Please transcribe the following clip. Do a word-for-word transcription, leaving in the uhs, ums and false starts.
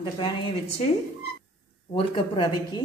அந்த பேனையை வச்சு ஒரு கப் ரவைக்கு.